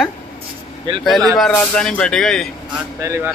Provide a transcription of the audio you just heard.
पहली बार राजधानी में बैठेगा ये। आज पहली बार।